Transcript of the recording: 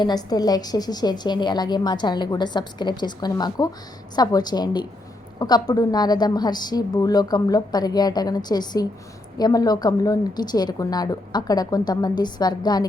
నచ్చితే లైక్ చేసి షేర్ చేయండి. అలాగే మా ఛానల్ కూడా సబ్స్క్రైబ్ చేసుకొని మాకు సపోర్ట్ చేయండి. ఒకప్పుడు నారద మహర్షి భూలోకంలో పర్యటన చేసి యమలోకంలోనికి చేరుకున్నాడు. అక్కడ కొంతమంది స్వర్గానికి.